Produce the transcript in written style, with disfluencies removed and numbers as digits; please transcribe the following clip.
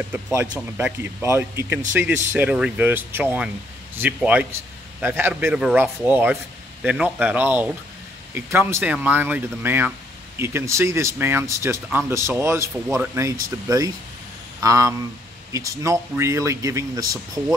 The plates on the back of your boat. You can see this set of reverse chine Zipwakes. They've had a bit of a rough life. They're not that old. It comes down mainly to the mount. You can see this mount's just undersized for what it needs to be. It's not really giving the support.